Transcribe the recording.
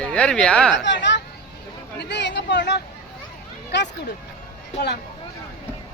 ஏறுவியா? இது எங்க போகணும்? காசு கொடு, போலாம்.